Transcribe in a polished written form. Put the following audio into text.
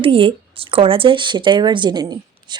দিয়ে কী করা যায় সেটা এবার জেনে নিই।